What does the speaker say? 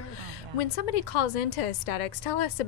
When somebody calls into Aesthetics, tell us